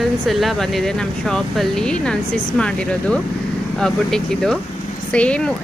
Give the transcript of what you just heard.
ಎಲ್ಲ ಬಂದಿದೆ ನಮ್ಮ ಶಾಪಲ್ಲಿ. ನಾನು ಸ್ಟಿಚ್ ಮಾಡಿರೋದು ಬುಟಿಕ್ ಇದು ಸೇಮ್.